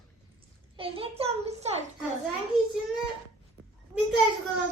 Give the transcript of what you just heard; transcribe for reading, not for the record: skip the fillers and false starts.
Gerçekten bir tane çikolata. Sanki içinde bir tane çikolata.